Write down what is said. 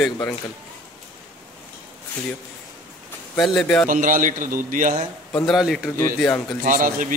एक बार अंकल लियो। पहले ब्याह 15 लीटर दूध दिया है। 15 लीटर दूध दिया अंकल जी। 18 से।